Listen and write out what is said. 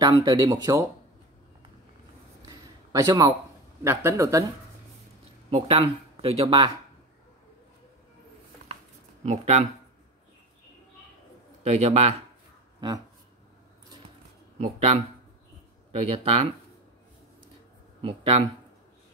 100 trừ đi một số. Bài số 1, đặt tính đồ tính. 100 trừ cho 3. 100 trừ cho 3. 100 trừ cho 8. 100.